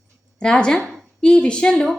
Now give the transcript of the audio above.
రాజా, ఈ విషయంలో